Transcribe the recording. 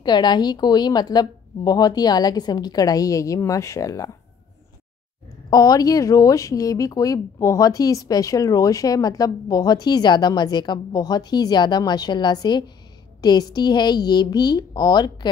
कढ़ाई कोई मतलब बहुत ही आला किस्म की कढ़ाई है ये माशाअल्लाह। और ये रोश, ये भी कोई बहुत ही स्पेशल रोश है, मतलब बहुत ही ज़्यादा मज़े का, बहुत ही ज़्यादा माशाअल्लाह से टेस्टी है ये भी। और।